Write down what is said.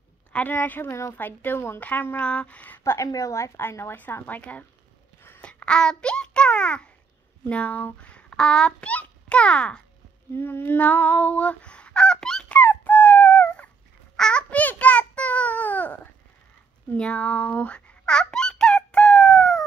I don't actually know if I do on camera, but in real life I know I sound like it. A Pika! No. A Pika! No. A Pikachu! A Pikachu! No. A Pikachu!